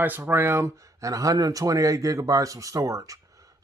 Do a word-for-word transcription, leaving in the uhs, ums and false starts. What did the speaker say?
of RAM and a hundred twenty-eight gigabytes of storage.